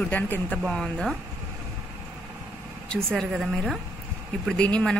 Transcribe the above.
చూడడానికి ఎంత బాగుందో చూసారు కదా మీరు. ఇప్పుడు దీన్ని మనం